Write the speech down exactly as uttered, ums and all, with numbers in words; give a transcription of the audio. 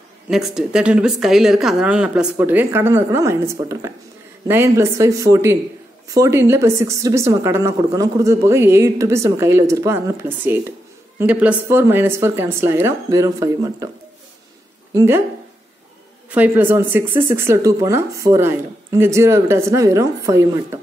Next thirteen rupees கையில் இருக்குது, அதனால நான் ப்ளஸ் போட்டிருக்கேன். கடன் இருக்குன்னா மைனஸ் போட்டிருப்பேன். Nine plus five fourteen. ஃபோர்டீனில் இப்போ சிக்ஸ் ருபீஸ் நம்ம கடனாக கொடுக்கணும். கொடுத்தது போக எயிட் ருபீஸ் நம்ம கையில் வச்சிருப்போம், அதனால ப்ளஸ் எயிட். இங்கே plus four minus four cancel ஆயிரும், வெறும் ஃபைவ் மட்டும். இங்கே five plus one six, சிக்ஸில் டூ போனால் ஃபோர் ஆயிரும். இங்கே ஜீரோ விட்டாச்சுன்னா வெறும் ஃபைவ் மட்டும்.